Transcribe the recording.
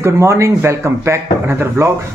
Good morning, welcome back to another vlog.